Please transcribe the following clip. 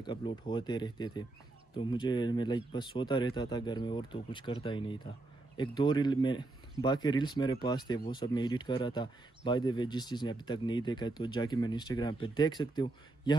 Upload होते रहते थे। तो मैं लाइक बस सोता रहता था घर में और तो कुछ करता ही नहीं था। एक दो रील में बाकी रील्स मेरे पास थे, वो सब मैं एडिट कर रहा था। By the way, जिस चीज़ ने अभी तक नहीं देखा है तो जाके मैंने इंस्टाग्राम पे देख सकते हो। यहाँ।